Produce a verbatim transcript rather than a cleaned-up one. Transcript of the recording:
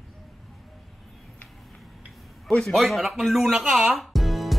Hoy, Oy, si Luna. Anak ng Luna ka, ha?